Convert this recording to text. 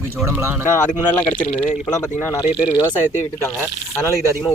உடம்புலாம். ஆனால் அதுக்கு முன்னாடிலாம் கிடச்சிருந்தது. இப்போலாம் பார்த்தீங்கன்னா நிறைய பேர் விவசாயத்தையே விட்டுட்டாங்க. அதனால இது அதிகமாக.